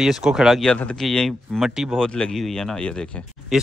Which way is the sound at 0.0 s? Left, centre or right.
Centre.